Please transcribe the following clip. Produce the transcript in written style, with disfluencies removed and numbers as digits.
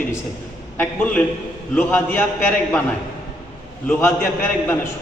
দিয়েছেন। এক বললেন লোহা দিয়া প্যারেক বানায়, লোহা দিয়া প্যারেক বানায়।